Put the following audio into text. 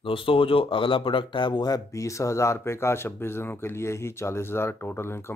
दोस्तों जो अगला प्रोडक्ट है वो है 20,000 रुपये का, 26 दिनों के लिए ही 40,000 टोटल इनकम।